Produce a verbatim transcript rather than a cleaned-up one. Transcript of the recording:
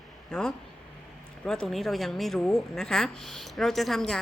เนาะ เพราะตรงนี้เรายังไม่รู้นะคะ เราจะทำอย่าง